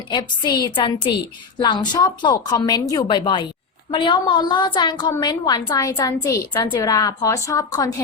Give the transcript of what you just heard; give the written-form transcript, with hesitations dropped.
FC จันจิ หลังชอบโผล่คอมเมนต์อยู่บ่อยๆ มาริโอ เมาเลอร์แจงคอมเมนต์หวานใจจันจิ จันจิราเพราะชอบคอนเท